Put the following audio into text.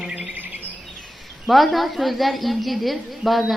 Bazen sözler incidir, bazen.